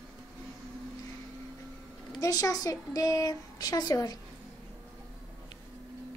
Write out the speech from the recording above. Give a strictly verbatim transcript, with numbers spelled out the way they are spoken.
De șase, de șase ori.